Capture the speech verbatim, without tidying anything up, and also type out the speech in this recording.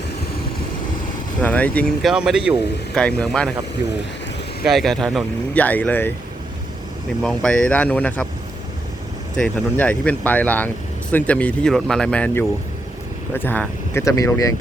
สถานีจริงก็ไม่ได้อยู่ไกลเมืองมากนะครับ อยู่ใกล้กับถนนใหญ่เลย นี่มองไปด้านนู้นนะครับ จะเห็นถนนใหญ่ที่เป็นปลายราง ซึ่งจะมีที่รถมาลายแมนอยู่ ก็จะก็จะมีโรงเรียน